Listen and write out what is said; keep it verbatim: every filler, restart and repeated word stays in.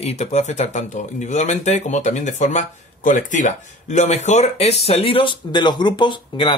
Y te puede afectar tanto individualmente como también de forma colectiva. Lo mejor es saliros de los grupos grandes.